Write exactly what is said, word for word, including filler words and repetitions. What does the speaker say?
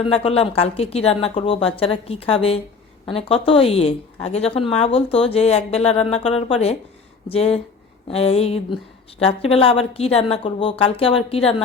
রান্না করলাম, কালকে কি রান্না করব, বাচ্চারা কি খাবে, মানে কত ইয়ে। আগে যখন মা বলতো যে একবেলা রান্না করার পরে যে এই রাত্রিবেলা আবার কি রান্না করব, কালকে আবার কি রান্না।